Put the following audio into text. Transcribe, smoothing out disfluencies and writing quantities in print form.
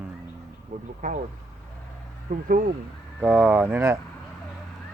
บนภูเขา สูง ก็นี่แหละ